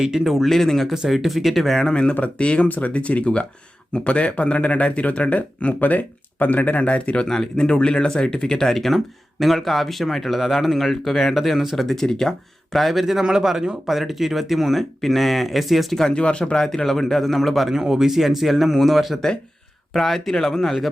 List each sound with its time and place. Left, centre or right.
0.3 s speech: centre
1.9 s speech: left
7.3 s a man's voice: centre
11.9 s a man's voice: centre
12.7 s a man's voice: centre
16.1 s speech: left
16.6 s a man's voice: centre
17.7 s a man's voice: centre